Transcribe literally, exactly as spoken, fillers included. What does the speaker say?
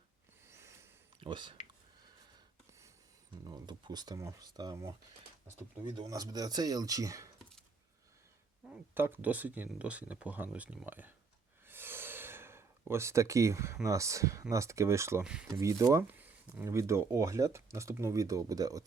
Ось. Ну, допустимо, ставимо. Наступне відео у нас буде оцей L G. Ну, так, досить, досить непогано знімає. Ось такі у нас, у нас таке вийшло відео. Відеоогляд. Наступне відео буде.